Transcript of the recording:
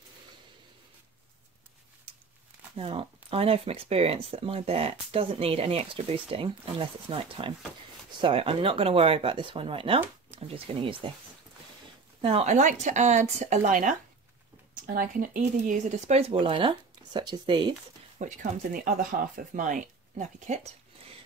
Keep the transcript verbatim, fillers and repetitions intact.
Now, I know from experience that my bear doesn't need any extra boosting unless it's nighttime. So I'm not gonna worry about this one right now. I'm just gonna use this. Now, I like to add a liner, and I can either use a disposable liner, such as these, which comes in the other half of my nappy kit.